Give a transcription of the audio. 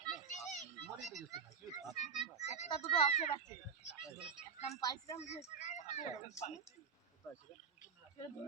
একটা দুটো আছে বাচ্চা, একটা আমি পাইছিলাম যে। কোথায় সেটা?